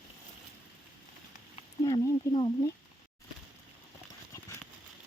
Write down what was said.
งามแฮงพี่น้องเบิ่งแหน่